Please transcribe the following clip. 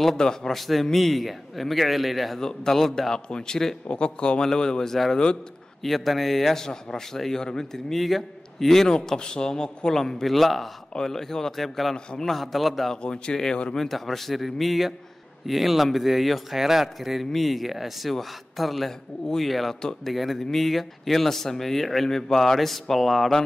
Dalladda waxbarashada miyiga ee magaceeda la yidhaahdo Dalladda Aqoon Jire oo ka kooban labada wasaaradood iyo daneeyayaasha waxbarashada iyo horumarinta miyiga, iyo inuu qabsoomo kulan bilo ah oo ay ka wada qayb galaan xubnaha Dalladda Aqoon Jire ee horumarinta waxbarashada reer miyiga, iyo in la mideeyo kheyraadka reer miyiga si waxtar leh ugu yeelato deegaanada miyiga, iyo in la sameeyo cilmi baadhis ballaadhan.